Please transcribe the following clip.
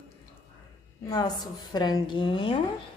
Nosso franguinho.